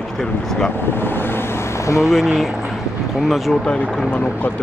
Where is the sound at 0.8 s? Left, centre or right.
Left.